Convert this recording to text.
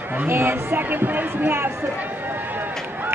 In second place, we have.